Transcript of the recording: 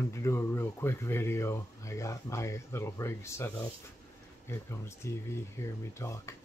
To do a real quick video. I got my little rig set up. Here comes TV, hear me talk.